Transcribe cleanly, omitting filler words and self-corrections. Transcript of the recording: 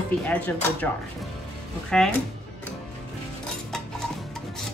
The edge of the jar, okay?